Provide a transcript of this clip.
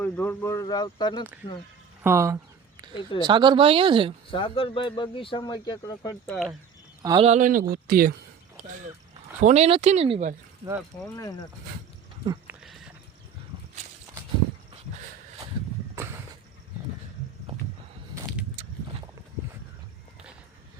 કોઈ ઢોર બોર આવતા નથી ને. હા. એટલે. સાગરભાઈ ક્યાં છે? સાગરભાઈ બગીચામાં ક્યાંક રખડતા. હાલો હાલો, એને ગોતીએ. ચાલો. ફોન એ નથી ને એની પાસે? ના, ફોન નથી.